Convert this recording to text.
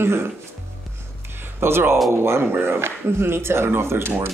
Those are all I'm aware of. Me too. I don't know if there's more.